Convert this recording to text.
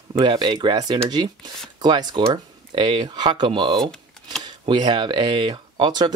We have a Grass Energy, Gliscor, a Hakamo-o. We have a Altar of the